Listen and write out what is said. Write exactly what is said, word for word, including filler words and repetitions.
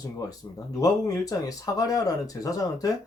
증거가 있습니다. 누가복음 일 장에 사가랴라는 제사장한테.